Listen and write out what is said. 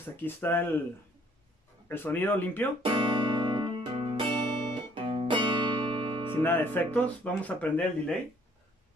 Aquí está el sonido limpio, sin nada de efectos. Vamos a prender el delay.